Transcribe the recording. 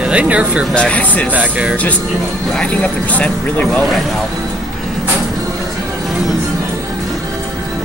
Yeah, they nerfed her back air. Just racking up the percent really well right now.